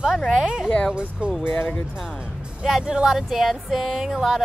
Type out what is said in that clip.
Fun, right? Yeah, it was cool. We had a good time. Yeah, I did a lot of dancing, a lot